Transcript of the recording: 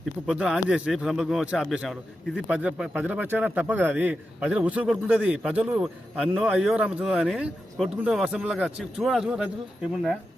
ఇప్పుడు పొద్దున ఆన్ చేసి సందర్భంగా వచ్చి ఆఫ్ చేసినాడు. ఇది ప్రజల పక్షాన తప్ప కాదు, ప్రజలు ఉసురు కొట్టుకుంటుంది. ప్రజలు అన్నో అయ్యో రామచంద్ర అని కొట్టుకుంటే వర్షంలాగా చూడ రైతులు ఏమున్నా.